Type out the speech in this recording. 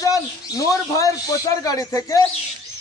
নূর ভাইয়ের প্রচার গাড়ি থেকে।